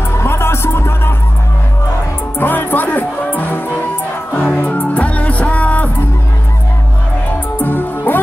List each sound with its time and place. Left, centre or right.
0.2 s music: left
2.3 s music: left
7.5 s music: left